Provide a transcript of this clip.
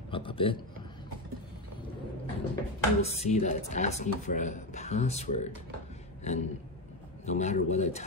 Up a bit. And you will see that it's asking for a password, and no matter what I